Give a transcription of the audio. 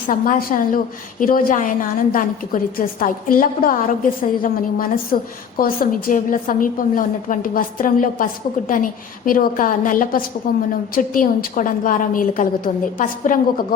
సంభాషణలు ఈరోజు ఆయన ఆనందానికి గురి చేస్తాయి. ఎల్లప్పుడూ ఆరోగ్య శరీరం మరియు మనస్సు కోసం మీ జేబుల సమీపంలో ఉన్నటువంటి వస్త్రంలో పసుపు గుడ్డని మీరు ఒక నల్ల పసుపు కొమ్మును చుట్టి ఉంచుకోవడం ద్వారా మేలు కలుగుతుంది. పసుపు రంగు ఒక